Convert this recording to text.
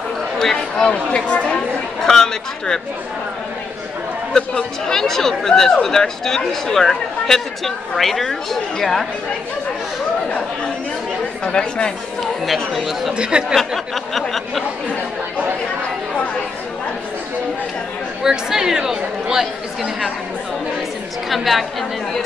Quick Oh, Pixton? Comic strip. The potential for this with our students who are hesitant writers. Yeah. Oh, that's nice. And that's Melissa. We're excited about what is going to happen with all of this and to come back and then.